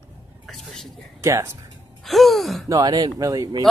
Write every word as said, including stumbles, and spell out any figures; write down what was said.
Gasp. No, I didn't really mean.